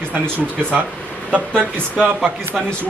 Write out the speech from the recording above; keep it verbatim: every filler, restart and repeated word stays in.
Pakistani suit के साथ। तब तक इसका पाकिस्तानी सूट।